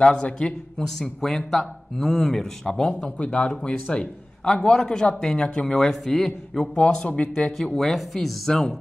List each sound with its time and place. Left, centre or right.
0.0 s speech: left
3.0 s speech: left
5.9 s speech: centre
6.8 s speech: centre
7.5 s speech: centre